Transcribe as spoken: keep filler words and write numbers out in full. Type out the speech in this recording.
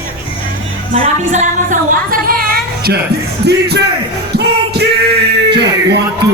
Maraming salamat sa once again. Check. D J Toki! Check. One, two.